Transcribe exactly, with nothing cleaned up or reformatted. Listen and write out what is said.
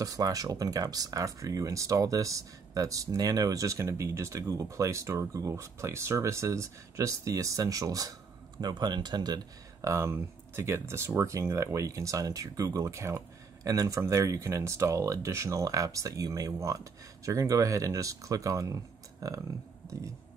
To flash OpenGApps after you install this. That's Nano is just gonna be just a Google Play Store, Google Play Services, just the essentials, no pun intended, um, to get this working. That way you can sign into your Google account, and then from there you can install additional apps that you may want. So you're gonna go ahead and just click on um, the